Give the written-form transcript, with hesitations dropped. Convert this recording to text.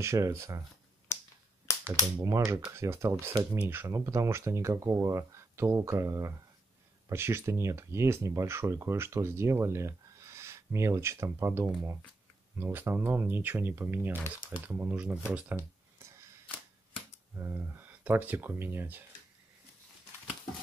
Возвращаются. Поэтому бумажек я стал писать меньше. Ну, потому что никакого толка почти что нет. Есть небольшой, кое-что сделали, мелочи там по дому. Но в основном ничего не поменялось. Поэтому нужно просто тактику менять.